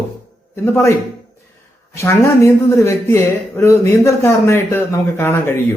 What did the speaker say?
എന്ന് പറയും. പക്ഷെ അങ്ങനെ നീന്തുന്നൊരു വ്യക്തിയെ ഒരു നീന്തൽക്കാരനായിട്ട് നമുക്ക് കാണാൻ കഴിയുമോ?